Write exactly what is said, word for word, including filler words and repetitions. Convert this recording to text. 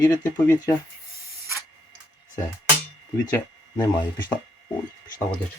Вірити повітря. Все. Повітря немає. Пішла. Ой, пішла водичка.